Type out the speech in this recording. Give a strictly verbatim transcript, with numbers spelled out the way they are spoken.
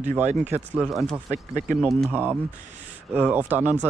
Die Weidenkätzle einfach weg, weggenommen haben. Äh, auf der anderen Seite